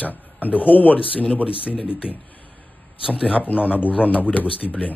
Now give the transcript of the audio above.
And the whole world is seeing, nobody's seeing anything. Something happen now, I go run, now we go still blame.